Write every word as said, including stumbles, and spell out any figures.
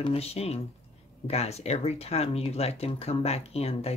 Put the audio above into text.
Machine. Guys, every time you let them come back in, they